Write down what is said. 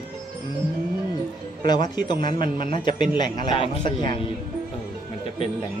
อืมแปลว่าที่ตรงนั้นมันน่าจะเป็นแหล่งอะไรของเขาสักอย่าง เออมันจะเป็นแหล่ง